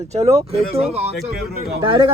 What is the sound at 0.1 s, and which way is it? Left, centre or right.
Speech, right.